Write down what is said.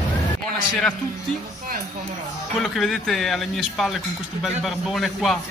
Buonasera a tutti. Quello che vedete alle mie spalle con questo bel barbone qua.